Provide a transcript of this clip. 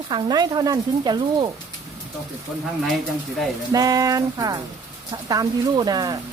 ข้างในเท่านั้นถึงจะรู้ ต้องเป็นคนทางในจังสิได้แม่นบ่ แม่นค่ะ ตามที่รู้นะ